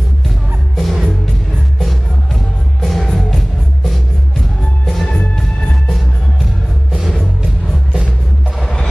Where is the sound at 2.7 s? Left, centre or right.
Centre.